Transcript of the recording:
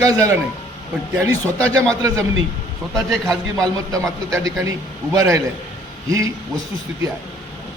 विकास झाला नाही, पण त्यांनी स्वतःच्या मात्र जमिनी, स्वतःचे खाजगी मालमत्ता मात्र त्या ठिकाणी उभा राहिल्या. ही वस्तुस्थिती आहे.